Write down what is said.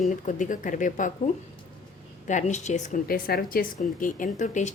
కొద్దిగా కరివేపాకు గార్నిష్ చేసుకుంటే సర్వ్ చేసుకుందికి ఎంతో టేస్ట్.